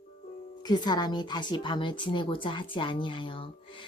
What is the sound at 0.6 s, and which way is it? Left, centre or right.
Speech, centre.